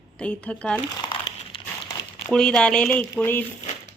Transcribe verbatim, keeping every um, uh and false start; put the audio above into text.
तर इथं काल कुळीद आलेले, कुळीद.